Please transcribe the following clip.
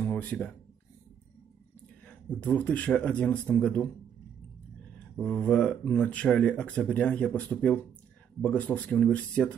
Самого себя. В 2011 году, в начале октября, я поступил в Богословский университет.